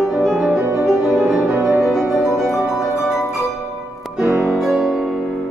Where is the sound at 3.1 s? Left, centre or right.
Centre.